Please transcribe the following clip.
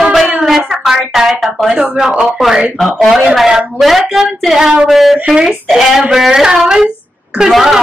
Ba yung nasa car tayo, tapos, Sobrang awkward. Oo, yung parang, "Welcome to our first ever Tapos, vlog."